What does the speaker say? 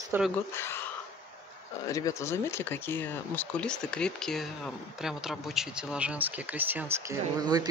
Второй год. Ребята, заметили, какие мускулисты, крепкие, прям вот рабочие тела женские, крестьянские.